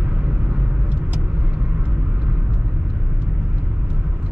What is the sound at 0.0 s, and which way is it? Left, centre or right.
Vehicle, right.